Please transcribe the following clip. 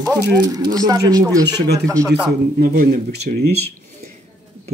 Który no, dobrze mówi, ostrzega tych ludzi, co na wojnę by chcieli iść.